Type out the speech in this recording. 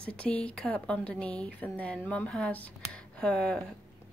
A teacup underneath, and then Mum has her